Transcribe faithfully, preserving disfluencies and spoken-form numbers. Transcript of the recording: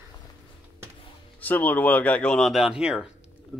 Similar to what I've got going on down here.